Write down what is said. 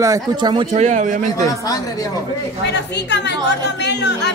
La escucha mucho allá, obviamente. Sangre, viejo. Pero sí, cama, el gordo Melo.